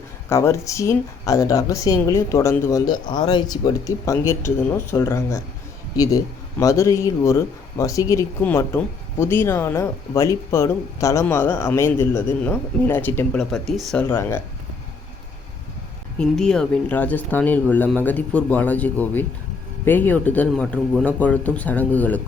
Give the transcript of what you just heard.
கவர்ச்சியின் அதன் ரகசியங்களையும் தொடர்ந்து வந்து ஆராய்ச்சி படுத்தி பங்கேற்றுதுன்னு சொல்கிறாங்க. இது மதுரையில் ஒரு வசீகரிக்கும் மற்றும் புதிரான வழிபடும் தலமாக அமைந்துள்ளதுன்னு மீனாட்சி டெம்பிளை பற்றி சொல்கிறாங்க. இந்தியாவின் ராஜஸ்தானில் உள்ள மெகந்திப்பூர் பாலாஜி கோவில் பேயோட்டுதல் மற்றும் குணப்படுத்தும் சடங்குகளுக்கும்.